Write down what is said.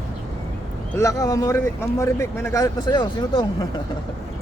Hala ka, Mama Marivic, Mama Marivic, may nagalit na sa'yo. Sino to?